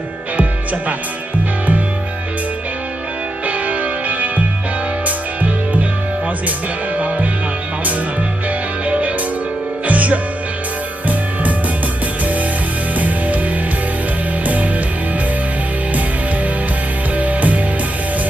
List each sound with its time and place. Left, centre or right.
0.3 s music: right
3.4 s music: right
6.9 s music: right
8.4 s music: right
12.2 s music: right
14.4 s music: right
17.2 s music: right